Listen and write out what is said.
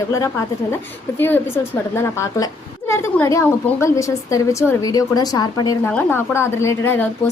ரெகுலராக பார்த்துட்டு இருந்தேன். ஒரு ஃபியூ எபிசோட்ஸ் மட்டும் தான் நான் பார்க்கல. கொஞ்ச நேரத்துக்கு முன்னாடி அவங்க பொங்கல் விஷஸ் தெரிவித்து ஒரு வீடியோ கூட ஷேர் பண்ணியிருந்தாங்க. நான் கூட அது ரிலேட்டடாக ஏதாவது போஸ்ட்.